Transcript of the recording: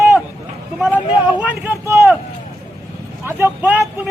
तुम्हाला मी आव्हान करतो, अजिबात तुम्ही.